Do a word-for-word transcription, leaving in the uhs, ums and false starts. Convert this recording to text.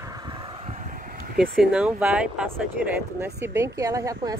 Porque senão vai, passa direto, né? Se bem que ela já conhece.